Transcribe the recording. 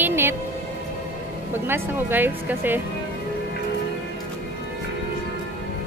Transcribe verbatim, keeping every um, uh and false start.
Init. Magmas ako guys kasi.